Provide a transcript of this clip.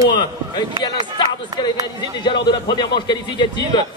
Qui, à l'instar de ce qu'elle a réalisé déjà lors de la première manche qualificative,